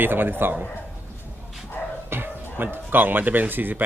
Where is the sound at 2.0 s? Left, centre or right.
Right.